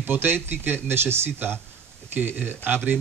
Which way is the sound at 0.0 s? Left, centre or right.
Right.